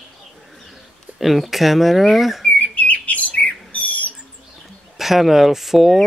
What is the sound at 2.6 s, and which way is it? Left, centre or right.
Bird, left.